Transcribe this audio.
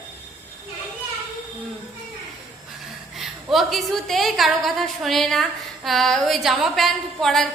ও কিছুতেই কারো কথা শোনে না। ওই জামা প্যান্ট পরার।